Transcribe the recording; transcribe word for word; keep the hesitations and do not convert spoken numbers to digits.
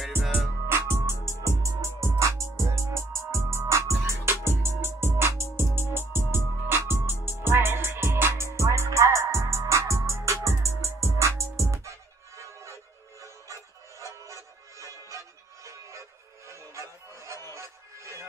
Ready, man? Where is he? Where's Kev?